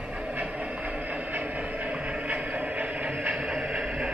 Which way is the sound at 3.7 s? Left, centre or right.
Right.